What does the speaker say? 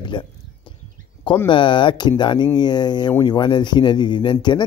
Comme akken daɣen, win yebɣan ad t-inadi di l'internet.